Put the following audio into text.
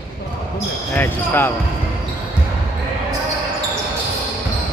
Ci stava.